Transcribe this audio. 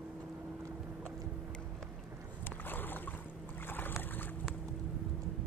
(no speech)